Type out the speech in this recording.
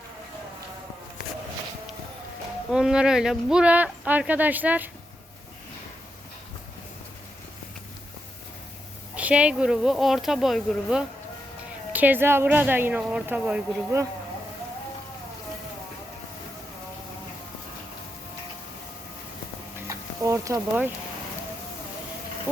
Onlar öyle. Bura arkadaşlar şey grubu, orta boy grubu. Keza burada yine orta boy grubu. Orta boy.